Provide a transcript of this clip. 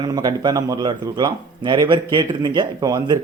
நம்ம கண்டிப்பாக நம்ம முறையில் எடுத்து கொடுக்கலாம். நிறைய பேர் கேட்டிருந்தீங்க, இப்போ வந்திருக்கு.